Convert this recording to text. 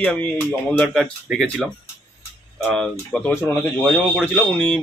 আমি এই অমলদার কাজ দেখেছিলাম। গত বছর ওনাকে যোগাযোগও করেছিলাম, উনি